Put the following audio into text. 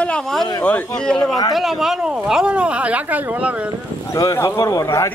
La madre, y levanté la mano, vámonos, allá cayó la verga. Lo dejó por borracho.